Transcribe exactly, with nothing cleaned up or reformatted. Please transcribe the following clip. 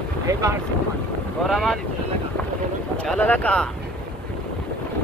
ይሄ ባህር ስሙ ማለት ነው። ሆራ ማለት ጨለለቃ።